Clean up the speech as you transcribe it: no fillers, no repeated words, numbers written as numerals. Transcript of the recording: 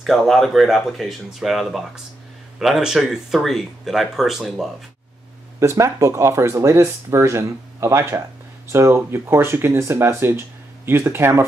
It's got a lot of great applications right out of the box, but I'm going to show you three that I personally love. This MacBook offers the latest version of iChat. So, of course, you can instant message, use the camera.